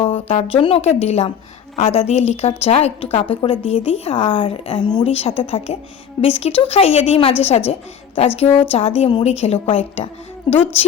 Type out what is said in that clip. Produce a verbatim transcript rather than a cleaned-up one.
তার জন্য ওকে দিলাম আদা দিয়ে লিকার চা একটু কাপে করে দিয়ে দিই, আর মুড়ি সাথে থাকে, বিস্কিটও খাইয়ে দিই মাঝে সাঝে। তো আজকে ও চা দিয়ে মুড়ি খেলো কয়েকটা, দুধ।